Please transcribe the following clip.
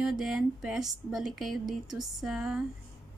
Then, paste. Balik kayo dito sa